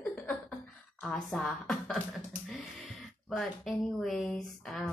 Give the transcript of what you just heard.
Asa. But anyways,